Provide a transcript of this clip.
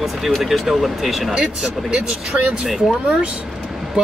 Wants to do with like there's no limitation on it. It's Transformers.